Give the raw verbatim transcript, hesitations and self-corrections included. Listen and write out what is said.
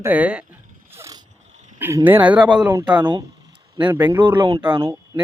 అంటే నేను హైదరాబాద్లో ఉంటాను, నేను బెంగళూరులో ఉంటాను.